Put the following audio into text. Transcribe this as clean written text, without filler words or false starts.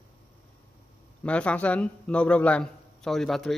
Malfunction, no problem. So the battery.